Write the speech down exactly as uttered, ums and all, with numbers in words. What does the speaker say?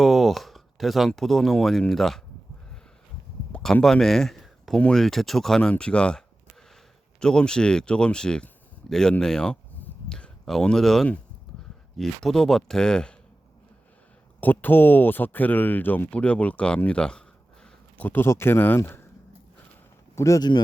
대산 포도농원입니다. 간밤에 봄을 재촉하는 비가 조금씩 조금씩 내렸네요. 아, 오늘은 이 포도밭에 고토석회를 좀 뿌려볼까 합니다. 고토석회는 뿌려주면